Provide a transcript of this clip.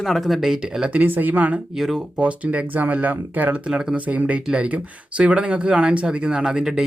നടക്കുന്ന ഡേറ്റ് എല്ലാത്തിനും സെയിം ആണ്. ഈ ഒരു പോസ്റ്റിന്റെ എക്സാം എല്ലാം കേരളത്തിൽ നടക്കുന്ന സെയിം ഡേറ്റിലായിരിക്കും. സോ ഇവിടെ നിങ്ങൾക്ക് കാണാൻ സാധിക്കുന്നതാണ് അതിന്റെ.